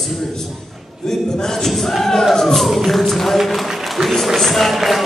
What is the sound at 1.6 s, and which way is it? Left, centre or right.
Music, centre.